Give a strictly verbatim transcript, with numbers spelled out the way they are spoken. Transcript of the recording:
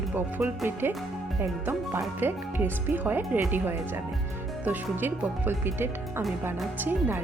বকফুল পিঠে একদম perfect crispy হয়ে রেডি হয়ে যাবে। তো সুজির বকফুল পিঠেটা আমি বানাচ্ছি।